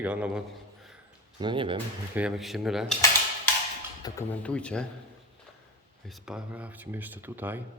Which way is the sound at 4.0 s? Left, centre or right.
Centre.